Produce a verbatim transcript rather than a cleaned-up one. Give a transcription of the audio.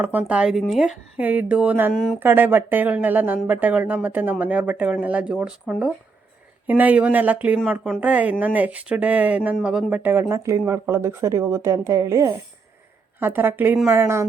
ಮಾಡ್ಕೊತಾ ಇದ್ದೀನಿ. ಇದು ನನ್ನ ಕಡೆ ಬಟ್ಟೆಗಳನ್ನೆಲ್ಲ, ನನ್ನ ಬಟ್ಟೆಗಳನ್ನ ಮತ್ತು ನಮ್ಮ ಮನೆಯವ್ರ ಬಟ್ಟೆಗಳನ್ನೆಲ್ಲ ಜೋಡಿಸ್ಕೊಂಡು ಇನ್ನು ಇವನ್ನೆಲ್ಲ ಕ್ಲೀನ್ ಮಾಡಿಕೊಂಡ್ರೆ ಇನ್ನು ನೆಕ್ಸ್ಟ್ ಡೇ ನನ್ನ ಮಗನ ಬಟ್ಟೆಗಳನ್ನ ಕ್ಲೀನ್ ಮಾಡ್ಕೊಳ್ಳೋದಕ್ಕೆ ಸರಿ ಹೋಗುತ್ತೆ ಅಂತ ಹೇಳಿ ಆ ಥರ ಕ್ಲೀನ್ ಮಾಡೋಣ.